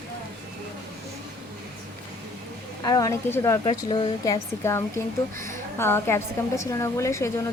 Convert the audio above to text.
আর অনেক কিছু দরকার ছিল, ক্যাপসিকাম, কিন্তু ক্যাপসিকামটা ছিল না বলে সেজন্য।